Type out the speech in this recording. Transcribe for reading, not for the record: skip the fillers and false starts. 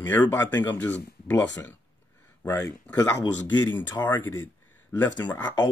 Everybody think I'm just bluffing, right? Because I was getting targeted left and right.